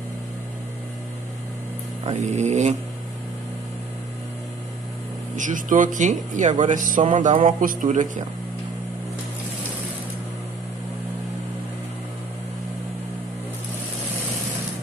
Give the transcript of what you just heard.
Aí. Ajustou aqui e agora é só mandar uma costura aqui, ó.